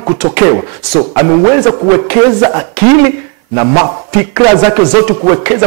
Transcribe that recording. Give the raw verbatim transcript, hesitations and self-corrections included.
Kutokewa. So ameweza kuwekeza akili na mafikra zake zote kuwekeza.